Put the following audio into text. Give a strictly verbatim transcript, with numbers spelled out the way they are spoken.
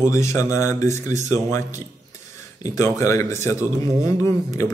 Vou deixar na descrição aqui. Então eu quero agradecer a todo mundo.